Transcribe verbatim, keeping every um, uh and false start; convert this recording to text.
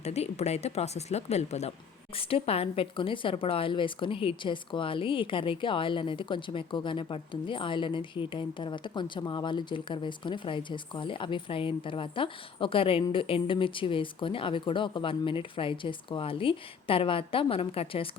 ఉంటుంది. ఇప్పుడైతే ప్రాసెస్లోకి వెళ్ళిపోదాం. నెక్స్ట్ ప్యాన్ పెట్టుకుని సరిపడా ఆయిల్ వేసుకొని హీట్ చేసుకోవాలి. ఈ కర్రీకి ఆయిల్ అనేది కొంచెం ఎక్కువగానే పడుతుంది. ఆయిల్ అనేది హీట్ అయిన తర్వాత కొంచెం ఆవాలు, జీలకర్ర వేసుకొని ఫ్రై చేసుకోవాలి. అవి ఫ్రై అయిన తర్వాత ఒక రెండు ఎండుమిర్చి వేసుకొని అవి కూడా ఒక one minute fry చేసుకోవాలి. తర్వాత మనం కట్ చేసుకున్న